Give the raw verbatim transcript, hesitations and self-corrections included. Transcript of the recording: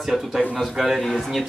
Tutaj u nas w galerii jest nie